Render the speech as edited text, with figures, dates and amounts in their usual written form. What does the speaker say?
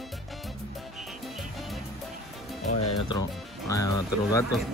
Oh, hay otros vatos.